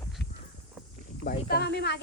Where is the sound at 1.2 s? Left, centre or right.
Left.